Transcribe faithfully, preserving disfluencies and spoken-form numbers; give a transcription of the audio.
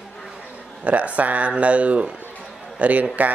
រក្សានៅរាងកាយ។